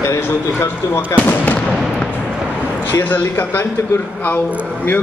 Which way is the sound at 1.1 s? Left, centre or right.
Left.